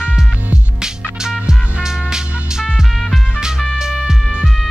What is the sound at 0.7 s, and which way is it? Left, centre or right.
Music, centre.